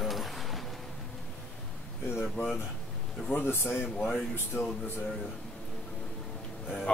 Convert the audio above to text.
Hey there, bud. If we're the same, why are you still in this area? And